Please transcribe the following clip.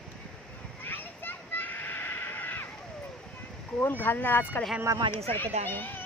कोण घालणार आजकाल हेमा मालिनीसारखं दाणे?